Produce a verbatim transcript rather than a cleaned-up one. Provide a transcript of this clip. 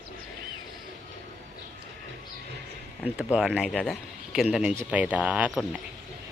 ఎంత బాగున్నాయి కదా, కింద నుంచి పై దాకా ఉన్నాయి.